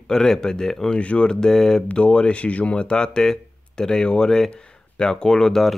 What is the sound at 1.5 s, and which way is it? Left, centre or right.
Speech, centre.